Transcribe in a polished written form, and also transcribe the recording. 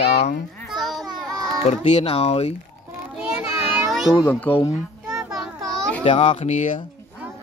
អង្គប្រទានឲ្យទូលបង្គំទាំងអស់គ្នា។